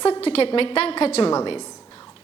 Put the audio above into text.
Sık tüketmekten kaçınmalıyız.